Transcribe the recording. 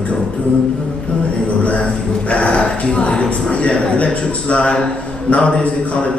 You go, dun, dun, dun, and you go left, you go back, you go front, yeah, electric slide. Nowadays they call it.